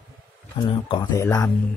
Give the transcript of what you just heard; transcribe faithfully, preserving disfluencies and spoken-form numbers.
Có thể làm.